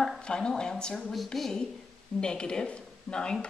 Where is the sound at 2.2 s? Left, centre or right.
Left.